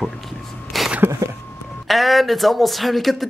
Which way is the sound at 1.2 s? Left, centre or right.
Right.